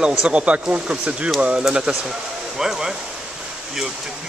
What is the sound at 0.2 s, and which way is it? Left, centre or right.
Speech, right.